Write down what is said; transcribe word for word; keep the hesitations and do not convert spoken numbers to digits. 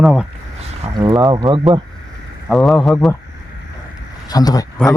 আবার। আল্লাহু আকবার, আল্লাহু আকবার। শান্ত ভাই।